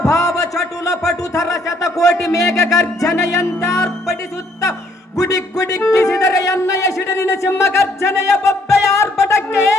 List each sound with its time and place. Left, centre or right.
0.0 s a sound: left
0.9 s speech: left
2.7 s music: left
5.1 s music: left
7.1 s speech: left
9.0 s a sound: left